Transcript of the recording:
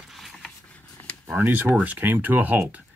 Barney's horse came to a halt.